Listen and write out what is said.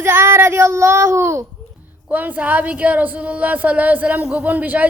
রাদিয়াল্লাহু। কোন সাহাবীকে রাসূলুল্লাহ সাল্লাল্লাহু আলাইহি সাল্লাম গোপন বিষয়